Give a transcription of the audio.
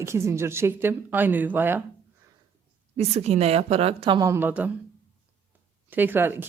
2 zincir çektim. Aynı yuvaya bir sık iğne yaparak tamamladım. Tekrar 2.